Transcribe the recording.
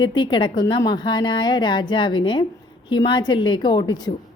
കിടക്കുന്ന മഹാനായ രാജാവിനെ ഹിമാചലിലേക്ക് ഓട്ടിച്ചു.